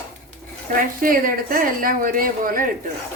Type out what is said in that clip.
Crush ചെയ്തെടുത്ത് എല്ലാം ഒരേപോലെ കിട്ടും.